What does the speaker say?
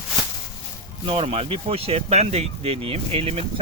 Normal bir poşet. Ben de deneyeyim. Elimi.